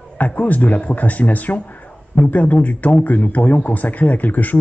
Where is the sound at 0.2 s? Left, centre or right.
Left.